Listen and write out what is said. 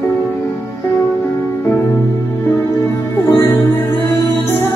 When we lose.